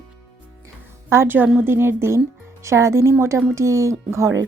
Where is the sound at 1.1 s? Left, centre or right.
Right.